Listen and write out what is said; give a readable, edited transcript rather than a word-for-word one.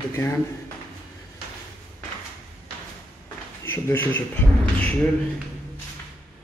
Again. So this is a part two.